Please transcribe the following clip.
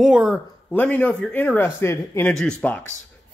Or let me know if you're interested in a juice box.